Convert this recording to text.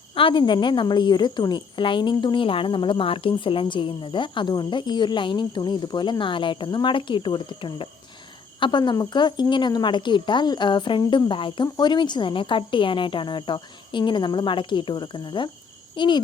ആദ്യം തന്നെ നമ്മൾ ഈ ഒരു തുണി ലൈനിങ് തുണിയിലാണ് നമ്മൾ മാർക്കിങ്സ് എല്ലാം ചെയ്യുന്നത്. അതുകൊണ്ട് ഈ ഒരു ലൈനിങ് തുണി ഇതുപോലെ നാലായിട്ടൊന്ന് മടക്കിയിട്ട് കൊടുത്തിട്ടുണ്ട്. അപ്പം നമുക്ക് ഇങ്ങനെ ഒന്ന് മടക്കിയിട്ടാൽ ഫ്രണ്ടും ബാക്കും ഒരുമിച്ച് തന്നെ കട്ട് ചെയ്യാനായിട്ടാണ് കേട്ടോ ഇങ്ങനെ നമ്മൾ മടക്കിയിട്ട് കൊടുക്കുന്നത്. ഇനി.